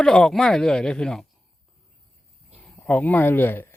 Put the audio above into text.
ออกมาเรื่อยเลยพี่น้อง ออกมาเรื่อย